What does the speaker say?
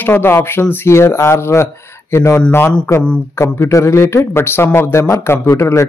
Of the options here are non-computer related, but some of them are computer related.